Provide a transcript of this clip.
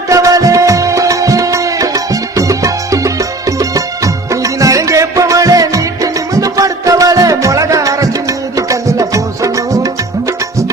நீதி நயம் கேட்பவளே, நீட்டி நிமிர்ந்து படுத்தவளே, மிளகா அரைச்சி நீதி கல்லுல பூசணும்.